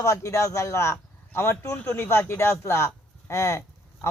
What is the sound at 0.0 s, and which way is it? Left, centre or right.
A man's voice, left.